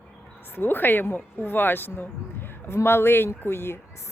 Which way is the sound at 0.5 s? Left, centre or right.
Left.